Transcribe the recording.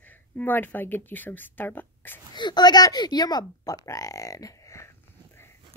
Mind if I get you some Starbucks? Oh my god, you're my boyfriend.